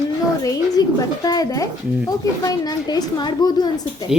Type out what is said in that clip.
ಅನ್ನೋ ರೇಂಜಿಗೆ ಬರ್ತಾ ಇದೆ. ಓಕೆ, ಫೈನ್, ನಾನು ಟೇಸ್ಟ್ ಮಾಡ್ಬೋದು ಅನ್ಸುತ್ತೆ.